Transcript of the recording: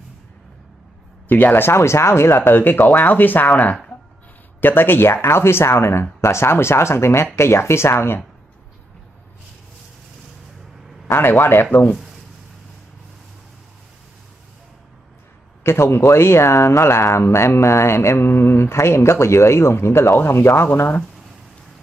Chiều dài là 66, nghĩa là từ cái cổ áo phía sau nè cho tới cái vạt áo phía sau này nè là 66 cm, cái vạt phía sau nha. Áo này quá đẹp luôn. Cái thun của Ý nó làm em thấy em rất là vừa ý luôn, những cái lỗ thông gió của nó đó.